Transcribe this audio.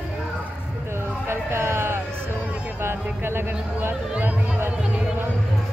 तो कल का शो होने के बाद कल अगर हुआ तो हुआ, नहीं हुआ तो नहीं हुआ।